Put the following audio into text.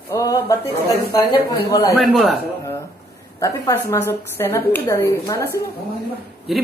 Oh, berarti cita-citanya pemain bola ya? Pemain bola. Tapi pas masuk stand up itu dari mana sih, Bang? Jadi.